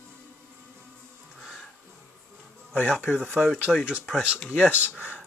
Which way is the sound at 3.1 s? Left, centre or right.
Right.